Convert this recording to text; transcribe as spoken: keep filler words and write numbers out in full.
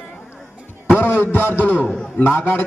పూర్వ విద్యార్థులు నాకాడ.